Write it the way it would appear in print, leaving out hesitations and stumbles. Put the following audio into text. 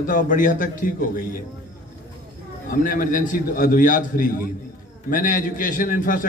था, बड़ी हद तक ठीक हो गई है। हमने इमरजेंसी अद्वियात फ्री की। मैंने एजुकेशन इंफ्रास्ट्रक्चर।